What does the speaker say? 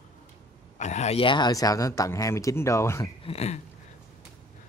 Giá ở sau nó tận 29 đô.